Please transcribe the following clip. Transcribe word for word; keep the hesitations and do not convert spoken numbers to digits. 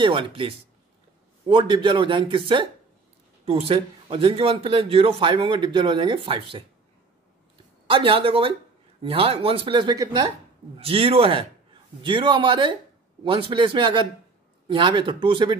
ये वाली प्लेस वो डिविजल हो जाएंगे किससे, टू से, और जिनके one place zero five होंगे डिविजल हो जाएंगे फाइव से। अब यहाँ देखो भाई, यहाँ वंस प्लेस में कितना है, जीरो है। जीरो हमारे वंस प्लेस में अगर यहाँ पे तो टू से भी।